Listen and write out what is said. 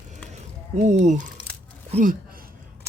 오, 그래.